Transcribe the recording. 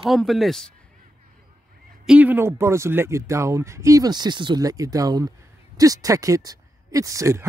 Humbleness. Even though brothers will let you down, even sisters will let you down, just take it. It